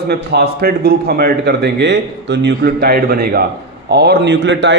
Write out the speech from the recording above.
उसमें phosphate group हम add कर देंगे तो न्यूक्लियोटाइड बनेगा। और न्यूक्लियोटाइड।